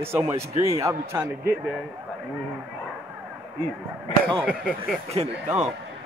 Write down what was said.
It's so much green. I be trying to get there. It's like, easy. Come. Can it come?